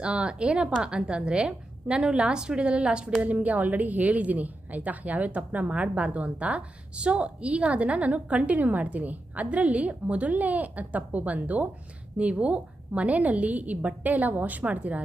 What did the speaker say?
ಏನಪ್ಪ ಅಂತಂದರೆ, ನಾನು ಲಾಸ್ಟ್ ವಿಡಿಯೋದಲ್ಲಿ ನಿಮಗೆ ಆಲ್ರೆಡಿ ಹೇಳಿದ್ದೀನಿ, ಆಯಿತಾ, ಯಾವ್ಯಾವ ತಪ್ಪನ್ನ ಮಾಡಬಾರ್ದು ಅಂತ. ಸೊ ಈಗ ಅದನ್ನು ನಾನು ಕಂಟಿನ್ಯೂ ಮಾಡ್ತೀನಿ. ಅದರಲ್ಲಿ ಮೊದಲನೇ ತಪ್ಪು ಬಂದು, ನೀವು ಮನೆಯಲ್ಲಿ ಈ ಬಟ್ಟೆ ಎಲ್ಲ ವಾಶ್ ಮಾಡ್ತೀರಾ.